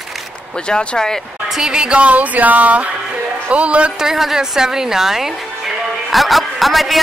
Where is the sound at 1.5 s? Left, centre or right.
Centre.